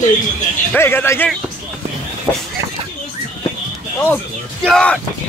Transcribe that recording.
Hey, got that gear. Oh, God!